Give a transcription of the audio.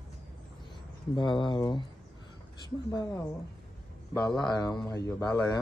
Balaó. Chama Balaó. Balaão aí, ó. Balaão.